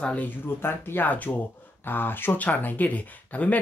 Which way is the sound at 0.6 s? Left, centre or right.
Left.